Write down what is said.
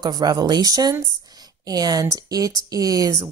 Of Revelations, and it is